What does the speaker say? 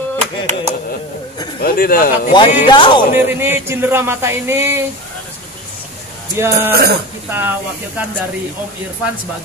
Wadidaw. Wadidaw. Souvenir ini, cindera mata ini biar kita wakilkan dari Om Irfan sebagai